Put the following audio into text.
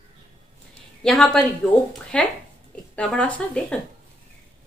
यहाँ पर योक है इतना बड़ा सा, देख।